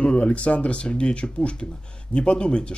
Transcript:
Александра Сергеевича Пушкина. Не подумайте,